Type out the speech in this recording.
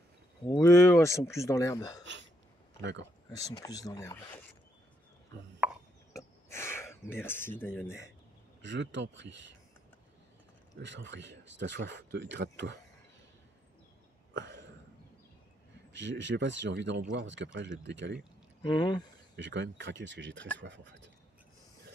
Oui, elles sont plus dans l'herbe. D'accord. Elles sont plus dans l'herbe. Merci, Dayonnais. Je t'en prie. Je t'en prie. Si t'as soif, hydrate-toi. Je sais pas si j'ai envie d'en boire parce qu'après je vais te décaler. Mais j'ai quand même craqué parce que j'ai très soif en fait.